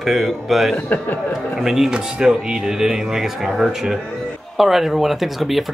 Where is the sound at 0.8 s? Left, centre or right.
Left.